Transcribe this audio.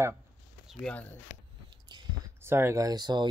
To be honest. Sorry guys, so.